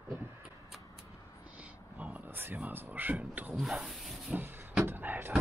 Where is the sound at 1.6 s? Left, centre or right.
Right.